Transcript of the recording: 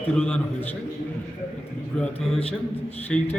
তিরোধান হয়েছে, তিনি প্রয়াত হয়েছেন, সেইটা।